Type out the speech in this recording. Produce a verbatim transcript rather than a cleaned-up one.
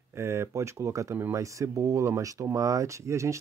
É, pode colocar também mais cebola, mais tomate, e a gente